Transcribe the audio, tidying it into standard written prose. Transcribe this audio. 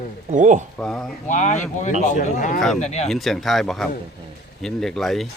โอ้ ฟ้า วายบ่แม่นเบาเด้อ ครับ แต่เนี่ย หินเสียงทายบ่ครับ หินเหล็กไหล